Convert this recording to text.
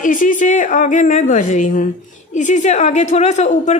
इसी से आगे मैं बढ़ रही हूँ। इसी से आगे थोड़ा सा ऊपर।